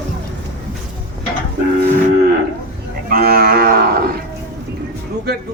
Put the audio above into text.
ঢুকে।